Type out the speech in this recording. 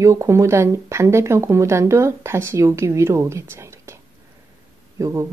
요 고무단, 반대편 고무단도 다시 여기 위로 오겠죠. 이렇게. 요 부분.